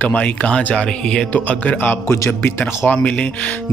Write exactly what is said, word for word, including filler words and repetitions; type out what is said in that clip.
कमाई कहाँ जा रही है। तो अगर आपको जब भी तनख्वाह मिले।